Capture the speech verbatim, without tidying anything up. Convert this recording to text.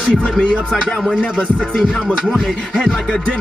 She flipped me upside down whenever sixty-nine was wanted. Head like a.